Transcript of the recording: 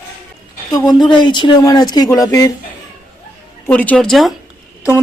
তো বন্ধুরা, এই ছিল আমার আজকে গোলাপের পরিচর্যা। তোমাদের।